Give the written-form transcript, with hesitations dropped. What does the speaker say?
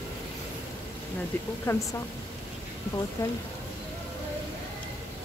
On a des hauts comme ça, bretelles.